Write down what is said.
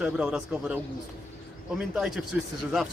Żebra oraz cover Augustów. Pamiętajcie wszyscy, że zawsze